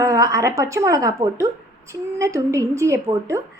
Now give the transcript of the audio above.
அரை பச்சை மிளகா போட்டு சின்ன துண்டு இஞ்சியை போட்டு.